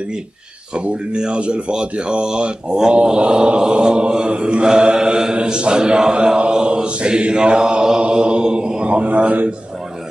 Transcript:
Kabul niyaz el Fatiha. Allahümme salli ala seyyidina Muhammed.